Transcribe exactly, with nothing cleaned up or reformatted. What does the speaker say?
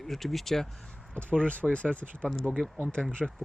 Rzeczywiście otworzysz swoje serce przed Panem Bogiem, On ten grzech